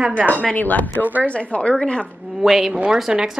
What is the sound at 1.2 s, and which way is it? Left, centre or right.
Speech, left.